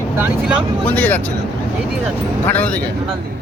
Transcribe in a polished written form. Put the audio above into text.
দাঁড়িয়েছিলাম। কোন দিকে যাচ্ছিলেন? এই দিয়ে যাচ্ছি। ঘাটালের দিকে। ঘাটাল দিকে।